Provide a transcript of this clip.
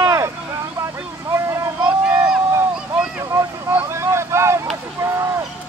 Motion, motion, motion, motion.